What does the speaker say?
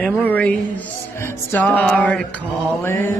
Memories start calling.